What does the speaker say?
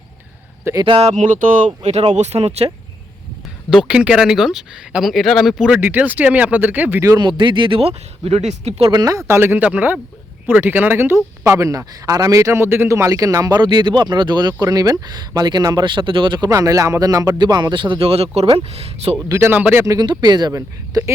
তো এটা মূলত এটার অবস্থান হচ্ছে দক্ষিণ কেরানীগঞ্জ, এবং এটার আমি পুরো ডিটেলসটি আমি আপনাদেরকে ভিডিওর মধ্যেই দিয়ে দিব। ভিডিওটি স্কিপ করবেন না, তাহলে কিন্তু আপনারা পুরো ঠিকানাটা কিন্তু পাবেন না। আর আমি এটার মধ্যে কিন্তু মালিকের নাম্বারও দিয়ে দিব, আপনারা যোগাযোগ করে নেবেন, মালিকের নাম্বারের সাথে যোগাযোগ করবেন, আর নাহলে আমাদের নাম্বার দিব, আমাদের সাথে যোগাযোগ করবেন। সো দুইটা নাম্বারই আপনি কিন্তু পেয়ে যাবেন। তো।